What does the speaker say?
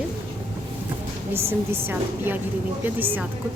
85 гривень 50 копійок.